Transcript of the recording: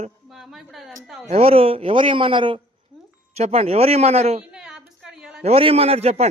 ఎవరు ఏమన్నారు చెప్పండి. ఎవరు ఏమన్నారు? ఎవరు ఏమన్నారు చెప్పండి.